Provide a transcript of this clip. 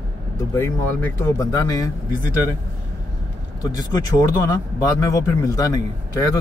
Dubai mall में एक तो वो बंदा नहीं है, विजिटर है, तो जिसको छोड़ दो ना बाद में वो फिर मिलता नहीं है। कह तो।